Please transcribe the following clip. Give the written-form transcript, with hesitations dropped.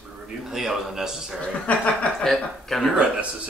Review. I think that was unnecessary. You're unnecessary.